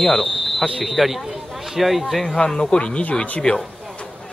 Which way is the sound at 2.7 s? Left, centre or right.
Left.